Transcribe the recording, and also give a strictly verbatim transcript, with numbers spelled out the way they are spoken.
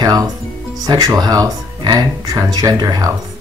Health, sexual health, and transgender health.